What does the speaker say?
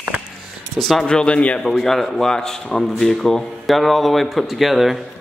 So it's not drilled in yet, but we got it latched on the vehicle. Got it all the way put together.